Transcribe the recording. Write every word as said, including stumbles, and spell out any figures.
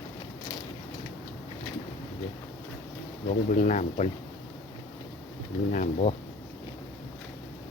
เดี๋ยว ลองเบิ่งน้ำก่อน มีน้ำบ่